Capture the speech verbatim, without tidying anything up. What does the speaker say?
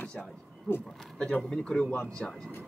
Wambyaye, urumva? Ndagira ngo umenye ko ari wowe wambyaye.